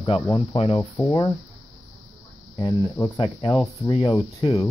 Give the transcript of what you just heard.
I've got 1.04, and it looks like L302.